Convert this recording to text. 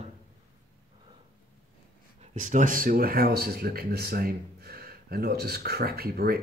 It's nice to see all the houses looking the same and not just crappy brick.